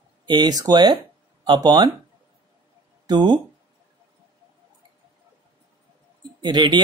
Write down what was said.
A square upon 2 radius.